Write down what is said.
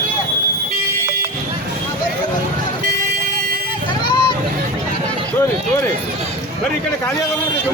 ತೋರಿ ತೋರಿ, ಬರ್ರಿ ಈ ಕಡೆ, ಖಾಲಿ ಅದ ನೋಡ್ರಿ.